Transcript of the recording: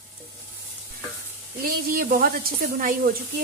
ले जी, ये बहुत अच्छे से भुनाई हो चुकी है।